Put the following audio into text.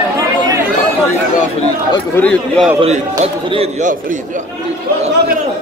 یا فرید، حق فرید، یا فرید، حق فرید، یا فرید، یا فرید۔